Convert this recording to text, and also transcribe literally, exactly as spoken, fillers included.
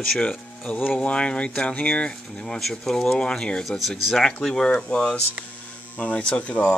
You a little line right down here, and they want you to put a little on here. That's exactly where it was when I took it off.